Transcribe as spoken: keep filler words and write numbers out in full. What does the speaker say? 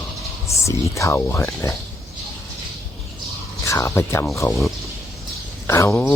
สีเทาฮะนะ ขาประจำของ เอา